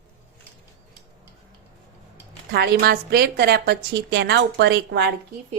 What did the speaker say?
થાળીમાં સ્પ્રેડ કર્યા પછી તેના ઉપર એક વાડકી.